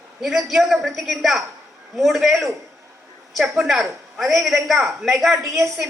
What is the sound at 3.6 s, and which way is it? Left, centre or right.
A woman's voice, centre.